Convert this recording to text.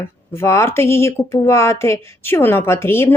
Варто її купувати, чи вона потрібна.